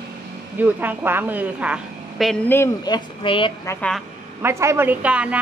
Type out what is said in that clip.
อยู่ทางขวามือค่ะ เป็นนิ่มเอ็กซ์เพรสนะคะ มาใช้บริการนะ